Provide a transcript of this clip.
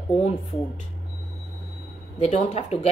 Own food. They don't have to get.